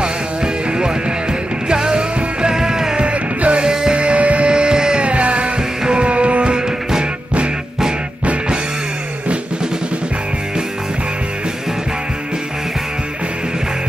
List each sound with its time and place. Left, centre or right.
1.7 s music: right
3.0 s music: right
3.6 s music: right
3.9 s music: right
4.5 s music: right
5.0 s music: right